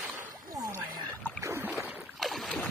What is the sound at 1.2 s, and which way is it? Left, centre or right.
Boat, left.